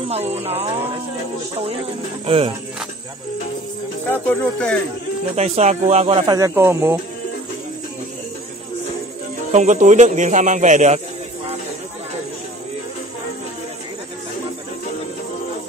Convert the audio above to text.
Màu nó tối hơn. Ừ. Saco não tem. Não tem saco, agora fazer como? Không có túi đựng thì sao mang về được?